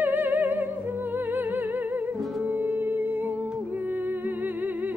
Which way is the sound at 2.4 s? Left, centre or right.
Right.